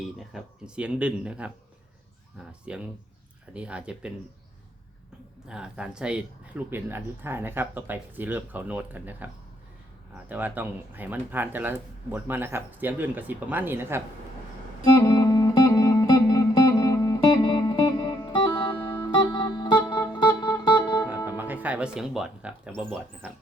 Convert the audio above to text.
นะครับ เป็นเสียงดึนนะครับ เสียงอันนี้อาจจะเป็นการใช้ลูกเล่นอันสุดท้ายนะครับ ต่อไปสิเริ่มเข้าโน้ตกันนะครับ แต่ว่าต้องให้มันผ่านแต่ละบทมานะครับ เสียงดึนก็สิประมาณนี้นะครับ ประมาณคล้ายๆว่าเสียงบอดครับ แต่ว่าบอดนะครับ